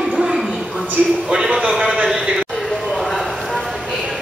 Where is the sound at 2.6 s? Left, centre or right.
Centre.